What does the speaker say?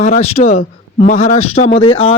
महाराष्ट्रामध्ये आज.